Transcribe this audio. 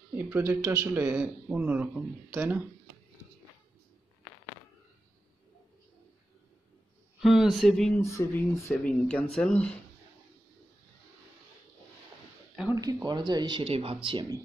এই প্রজেক্টটা আসলে অন্যরকম, তাই না? হ্যাঁ, saving saving saving, cancel. এখন কি করা যায় সেটাই ভাবছি আমি।